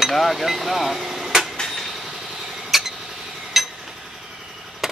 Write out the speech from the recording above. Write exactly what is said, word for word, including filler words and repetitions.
No, I guess not.